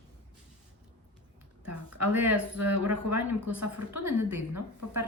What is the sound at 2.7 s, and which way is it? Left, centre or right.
Speech, right.